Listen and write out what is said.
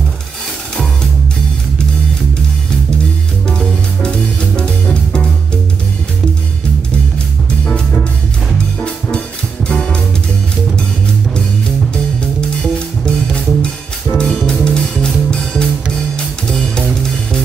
(no speech)